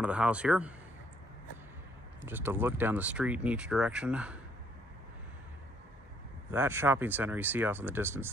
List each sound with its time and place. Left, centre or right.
0.0 s speech: centre
2.2 s speech: centre
6.5 s speech: centre